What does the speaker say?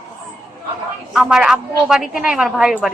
আমার আব্বুও বাড়িতে নাই, আমার ভাইও বাড়িতে।